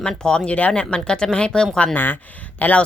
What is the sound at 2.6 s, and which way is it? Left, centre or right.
Speech, left.